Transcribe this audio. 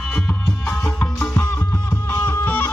(no speech)